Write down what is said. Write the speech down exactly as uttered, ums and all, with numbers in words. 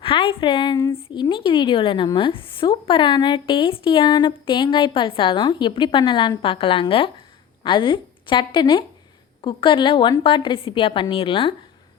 Hi friends, இன்றைக்கி வீடியோவில் நம்ம சூப்பரான டேஸ்டியான தேங்காய் பால் சாதம் எப்படி பண்ணலான்னு பார்க்கலாங்க. அது சட்டுன்னு குக்கரில் ஒன் பாட் ரெசிபியாக பண்ணிடலாம்.